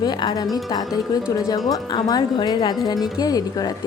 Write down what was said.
আর আমি তাড়াতাড়ি করে চলে যাব আমার ঘরের রাধারানীকে রেডি করাতে।